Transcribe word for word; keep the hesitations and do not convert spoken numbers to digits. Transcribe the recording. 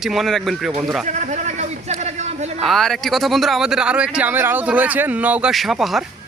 মনে রাখবেন প্রিয় বন্ধুরা। আর একটি কথা বন্ধুরা, আমাদের আরও একটি আমের আড়ত রয়েছে নওগাঁ সাপাহার।